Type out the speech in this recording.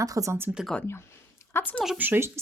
Nadchodzącym tygodniu. A co może przyjść?